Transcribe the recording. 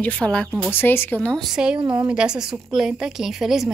De falar com vocês que eu não sei o nome dessa suculenta aqui, infelizmente.